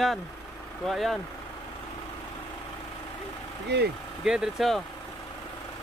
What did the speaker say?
Yan. Kuha yan. Sige. Sige, diretso.